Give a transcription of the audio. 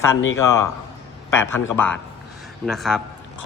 สั้นนี่ก็ 8,000 กว่าบาท นะครับ